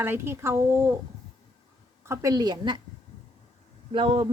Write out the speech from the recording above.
อะไรที่เขาเป็นเหรียญน่ะ เรา